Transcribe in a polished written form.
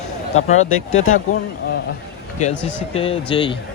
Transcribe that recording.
তো আপনারা দেখতে থাকুন কেএলসিসিতে যেই